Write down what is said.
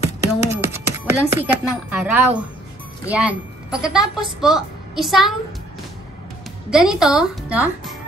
Yung walang sikat ng araw. Ayan. Pagkatapos po, isang ganito, no?